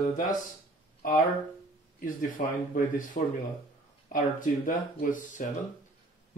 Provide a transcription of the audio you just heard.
Thus, R is defined by this formula. R tilde was 7.